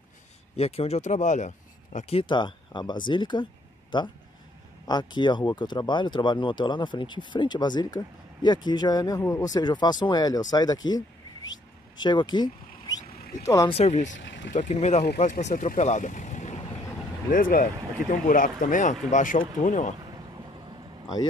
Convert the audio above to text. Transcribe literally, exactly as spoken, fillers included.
E aqui onde eu trabalho, ó. Aqui tá a Basílica, tá? Aqui a rua que eu trabalho, eu trabalho no hotel lá na frente, em frente à Basílica. E aqui já é a minha rua, ou seja, eu faço um L, eu saio daqui, chego aqui e tô lá no serviço. Eu tô aqui no meio da rua quase pra ser atropelada. Beleza, galera? Aqui tem um buraco também, ó. Aqui embaixo é o túnel, ó. Aí,